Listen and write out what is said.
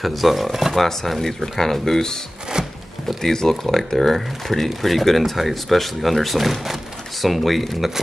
Because last time these were kind of loose, but these look like they're pretty good and tight, especially under some weight in the